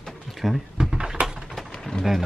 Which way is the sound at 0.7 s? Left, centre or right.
Centre.